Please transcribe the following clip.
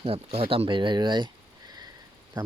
ครับก็ทำไปเรื่อยๆทำ